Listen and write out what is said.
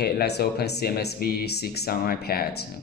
Okay, let's open CMSv6 on iPad.